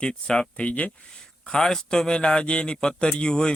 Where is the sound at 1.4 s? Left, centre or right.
Centre.